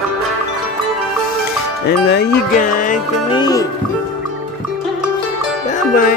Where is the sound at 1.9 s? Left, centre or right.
Left.